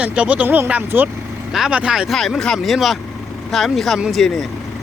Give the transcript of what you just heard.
เจ้าบ่ต้องลงดำสุดกาว่าถ่ายมันคำนี่เห็นบ่ ถ่ายมันสิคำจังซี่นี่